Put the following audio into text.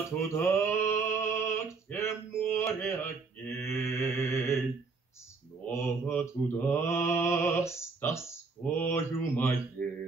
Туда, где море огней, снова туда с тоскою моей.